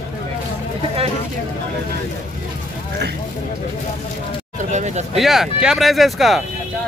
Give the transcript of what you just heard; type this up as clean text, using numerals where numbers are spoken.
भैया क्या प्राइस है इसका?